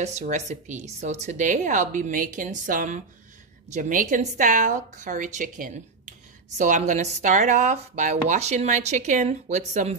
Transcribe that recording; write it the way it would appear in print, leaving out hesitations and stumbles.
Recipe. So today I'll be making some Jamaican style curry chicken. So I'm going to start off by washing my chicken with some